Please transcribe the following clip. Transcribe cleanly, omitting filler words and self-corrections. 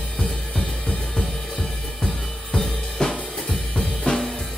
(no speech)